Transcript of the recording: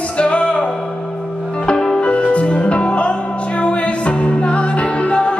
Start to want you is not enough.